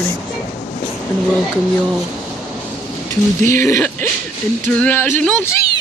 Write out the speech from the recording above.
And welcome y'all to the International Cheese.